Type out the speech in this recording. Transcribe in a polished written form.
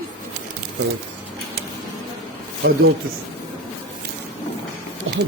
Evet. Hadi otur.